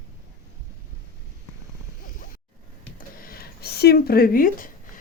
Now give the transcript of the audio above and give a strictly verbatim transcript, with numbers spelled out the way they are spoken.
Всім привіт!